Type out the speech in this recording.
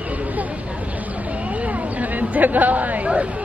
めっちゃ可愛い。